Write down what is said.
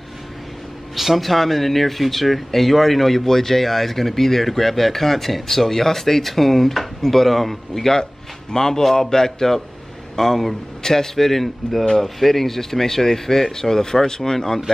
Sometime in the near future, and you already know your boy J.I. is gonna be there to grab that content. So y'all stay tuned. But we got Mamba all backed up. We're test fitting the fittings just to make sure they fit. So the first one on